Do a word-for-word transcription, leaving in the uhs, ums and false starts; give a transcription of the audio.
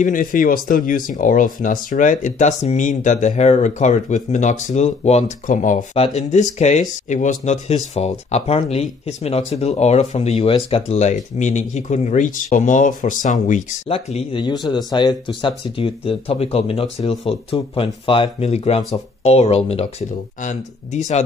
Even if he was still using oral finasteride, it doesn't mean that the hair recovered with minoxidil won't come off. But in this case, it was not his fault. Apparently, his minoxidil order from the U S got delayed, meaning he couldn't reach for more for some weeks. Luckily, the user decided to substitute the topical minoxidil for two point five milligrams of oral minoxidil. And these are